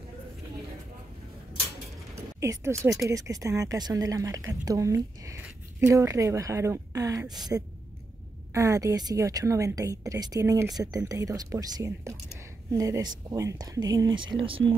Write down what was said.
Estos suéteres que están acá son de la marca Tommy. Los rebajaron a 18.93. Tienen el 72% de descuento. Déjenme se los muestro.